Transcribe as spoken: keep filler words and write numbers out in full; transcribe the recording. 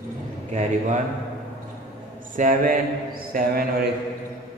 Carry one, seven, seven और एक।